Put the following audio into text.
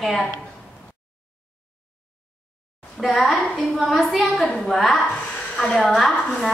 Dan informasi yang kedua adalah.